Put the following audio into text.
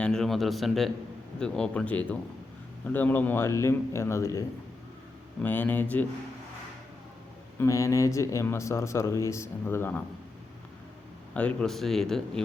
ഞാനൊരു മദ്രസന്റെ ഇത് ഓപ്പൺ ചെയ്തു. എന്നിട്ട് നമ്മൾ മുഅല്ലിം എന്നതിൽ manage MSR service എന്നത് കാണാം. അതിൽ പ്രസ് ചെയ്ത്.